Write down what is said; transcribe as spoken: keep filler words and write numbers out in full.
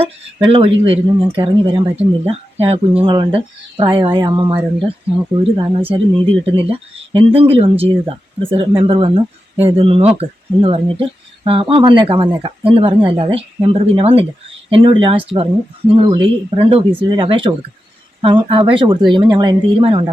വെള്ളം ഒഴുകി വരുന്നു, ഞങ്ങൾക്ക് ഇറങ്ങി വരാൻ പറ്റുന്നില്ല. ഞങ്ങൾ കുഞ്ഞുങ്ങളുണ്ട്, പ്രായമായ അമ്മമാരുണ്ട്. ഞങ്ങൾക്ക് ഒരു കാരണവശാലും നീതി കിട്ടുന്നില്ല. എന്തെങ്കിലും ഒന്ന് ചെയ്തു താ, പ്രസിഡ മെമ്പർ വന്ന് ഇതൊന്ന് നോക്ക് എന്ന് പറഞ്ഞിട്ട് ആ ആ വന്നേക്കാം വന്നേക്കാം എന്ന് പറഞ്ഞതല്ലാതെ മെമ്പർ പിന്നെ വന്നില്ല. എന്നോട് ലാസ്റ്റ് പറഞ്ഞു, നിങ്ങൾ കൊണ്ടുപോയി ഫ്രണ്ട് ഓഫീസിൽ ഒരു അപേക്ഷ കൊടുക്കുക. അപേക്ഷ കൊടുത്തു കഴിയുമ്പോൾ ഞങ്ങൾ അതിന് തീരുമാനം ഉണ്ടാക്കും.